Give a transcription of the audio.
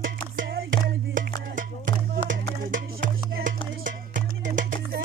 Güzel gel bize. Gelmiş, hoş gelmiş. Güzel.